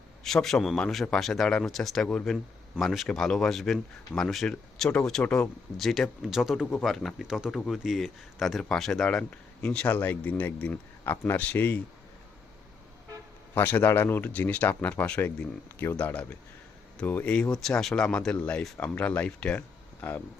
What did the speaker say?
সবসময় মানুষের পাশে দাঁড়ানোর চেষ্টা করবেন, মানুষকে ভালোবাসবেন, মানুষের ছোট ছোট যেটা যতটুকু পারেন আপনি ততটুকু দিয়ে তাদের পাশে দাঁড়ান। ইনশাল্লাহ একদিন না একদিন আপনার সেই পাশে দাঁড়ানোর জিনিসটা আপনার পাশেও একদিন কেউ দাঁড়াবে। তো এই হচ্ছে আসলে আমাদের লাইফ। আমরা লাইফটা।